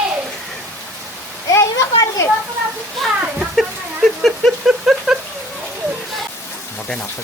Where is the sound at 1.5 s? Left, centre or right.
Left.